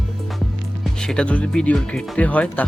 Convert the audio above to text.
সেটা যদি ভিডিওর ক্ষেত্রে হয়।